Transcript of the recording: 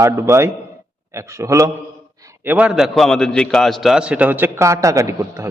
60/100 হলো। এবার দেখো আমাদের যে কাজটা সেটা হচ্ছে কাটাকাটি করতে হবে।